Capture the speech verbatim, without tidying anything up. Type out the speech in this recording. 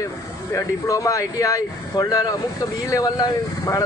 Diploma, ITI holder, અમુક તો બી લેવલના માણસ.